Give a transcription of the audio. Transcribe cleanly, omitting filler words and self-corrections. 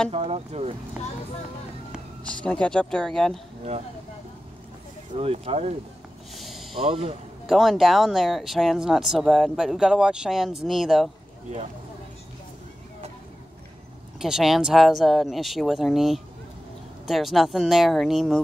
Caught up to her. She's gonna catch up to her again. Yeah. Really tired. Going down there, Cheyenne's not so bad, but we've got to watch Cheyenne's knee though. Yeah. Because Cheyenne's has an issue with her knee. There's nothing there. Her knee moves.